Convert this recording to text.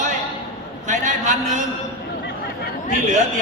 ใครได้1,000ที่เหลือเตรียม